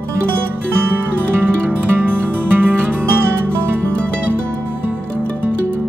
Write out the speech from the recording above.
(no speech)